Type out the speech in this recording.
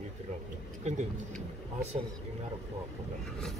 있더라고요. 근데 맛은 우리나라 거하고.